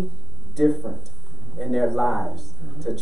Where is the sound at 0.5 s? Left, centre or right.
Centre.